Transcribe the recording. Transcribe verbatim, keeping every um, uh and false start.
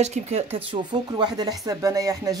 كيف كتشوفوا كل واحد على حساب انايا حنا.